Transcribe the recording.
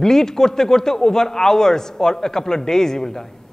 Bleed করতে করতে over hours or a couple of days you will die.